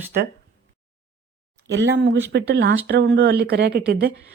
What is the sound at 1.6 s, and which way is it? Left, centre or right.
Speech, right.